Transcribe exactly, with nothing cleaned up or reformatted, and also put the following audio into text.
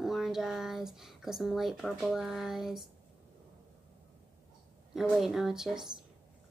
Orange eyes, got some light purple eyes. Oh wait, no, it's just